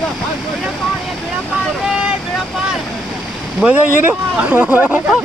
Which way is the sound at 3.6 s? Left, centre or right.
Centre.